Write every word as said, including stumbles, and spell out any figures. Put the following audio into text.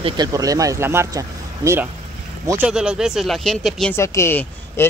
De que el problema es la marcha. Mira, muchas de las veces la gente piensa que es